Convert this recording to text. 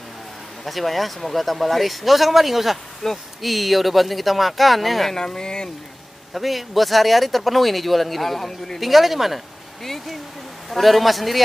Makasih Bang ya, semoga tambah laris. Nggak usah kembali, nggak usah. Loh. Iya, udah bantuin kita makan ya. Amin, amin. Tapi buat sehari-hari terpenuhi nih jualan gini. Alhamdulillah. Tinggalnya di mana? Di sini. Udah rumah sendiri.